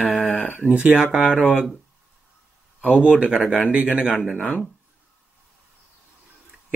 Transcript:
නිසියාකාරව අවබෝධ කරගන්න ඉගෙන ගන්න නම්.